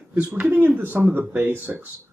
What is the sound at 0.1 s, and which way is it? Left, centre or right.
Speech, right.